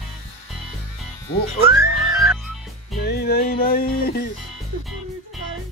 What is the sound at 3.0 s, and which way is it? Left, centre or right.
Music, left.